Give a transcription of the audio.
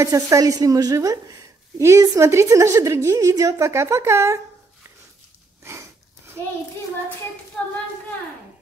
Остались ли мы живы. И смотрите наши другие видео. Пока-пока! Эй, ты вообще-то помогай.